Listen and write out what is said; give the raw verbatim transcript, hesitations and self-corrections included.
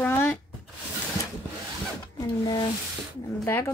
Front and uh, back.